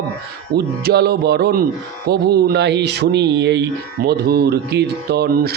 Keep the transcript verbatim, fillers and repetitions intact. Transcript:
উজ্জ্বল বরণ, কভু নাহি শুনি এই মধুর কীর্তন।